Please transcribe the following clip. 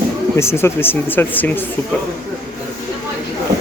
887 Super.